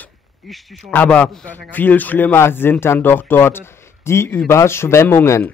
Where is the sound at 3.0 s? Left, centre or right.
Left.